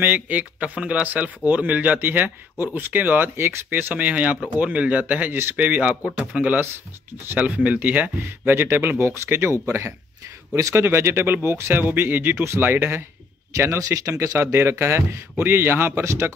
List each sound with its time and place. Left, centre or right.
0.0 s a man's voice: right
3.9 s a man's voice: right
13.5 s speech: right